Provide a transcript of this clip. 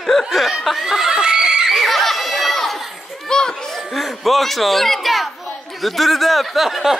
Box. Box, man. Doe de dab. Doe de dab.